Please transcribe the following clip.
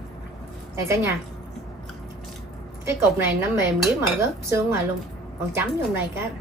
Đây cả nhà, cái cục này nó mềm riết mà rớt xương ngoài luôn. Còn chấm vô này cái.